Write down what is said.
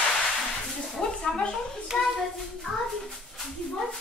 Das Rot, das haben wir schon? Ich weiß. Oh, die.